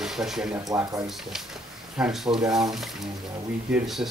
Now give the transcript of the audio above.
Especially on that black ice, to kind of slow down. And we did assist.